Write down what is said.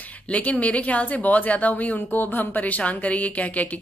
लेकिन मेरे ख्याल से बहुत ज्यादा हुई उनको अब हम परेशान करें ये कह कह के।